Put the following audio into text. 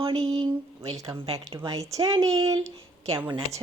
Morning, welcome back to my channel. কেমন আছো?